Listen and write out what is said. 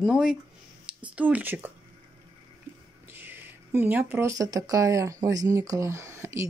Стульчик. У меня просто такая возникла